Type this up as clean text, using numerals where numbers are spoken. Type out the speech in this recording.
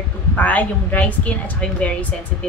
2 pa, yung dry skin at saka yung very sensitive.